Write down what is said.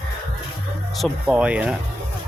ส้มปอยนะ